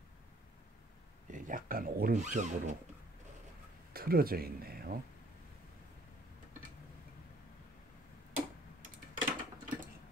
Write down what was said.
예, 약간 오른쪽으로 틀어져 있네요.